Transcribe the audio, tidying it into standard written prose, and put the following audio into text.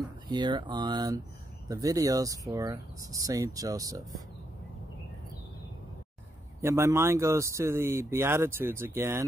Here on the videos for St. Joseph. Yeah, my mind goes to the Beatitudes again.